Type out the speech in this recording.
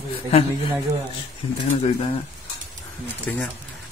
May ginagawa. Bintana, sa bintana. Tingnan.